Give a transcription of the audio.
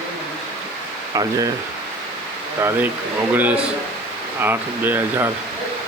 આજે તારીખ 19/8/2000.